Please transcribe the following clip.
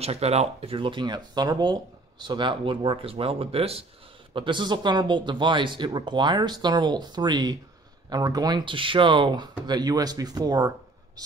Check that out if you're looking at Thunderbolt. So that would work as well with this. But this is a Thunderbolt device. It requires Thunderbolt 3, and we're going to show that USB 4.